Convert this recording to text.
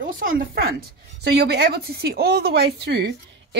Also on the front, so you'll be able to see all the way through.